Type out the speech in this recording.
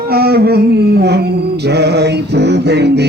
யாவும் ஒன்றாய் புகழ்ந்தி.